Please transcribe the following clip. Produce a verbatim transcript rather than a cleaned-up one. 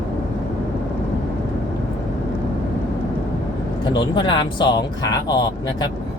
ถนนพระรามสองขาออกนะครับ